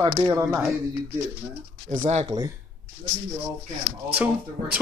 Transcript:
I did or not. You did, man. Exactly. Let me know off camera. Off the record.